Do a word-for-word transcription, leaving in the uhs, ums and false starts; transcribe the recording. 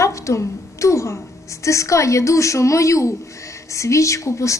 Раптом туга стискає душу мою, свічку.